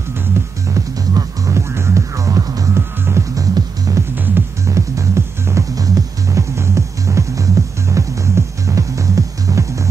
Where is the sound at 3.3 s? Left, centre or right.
Right.